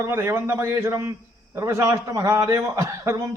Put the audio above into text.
சர்வதேவந்த மகேஸ்வரம் சர்வசாஷ்ட மகாதேவ சர்வம்.